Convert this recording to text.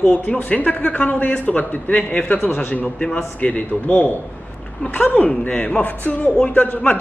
行機の選択が可能ですとかって言ってね、2つの写真載ってますけれども、多分ね、普通の置いた、